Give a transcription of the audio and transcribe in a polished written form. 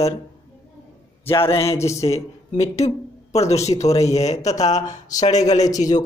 जा रहे हैं, जिससे मिट्टी प्रदूषित हो रही है तथा सड़े गले चीज़ों।